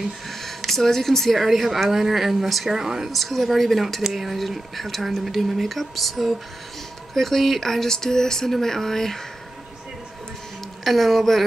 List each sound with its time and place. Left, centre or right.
0.3 s speech: centre
3.1 s speech: centre
10.8 s speech: centre